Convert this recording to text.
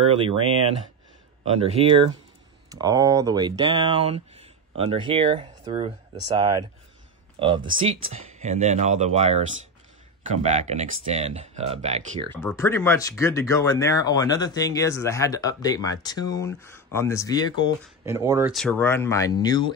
Barely ran under here, all the way down, under here, through the side of the seat, and then all the wires come back and extend back here. We're pretty much good to go in there. Oh, another thing is I had to update my tune on this vehicle in order to run my new